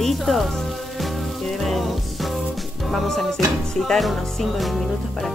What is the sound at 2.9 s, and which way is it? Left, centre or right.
Speech, centre.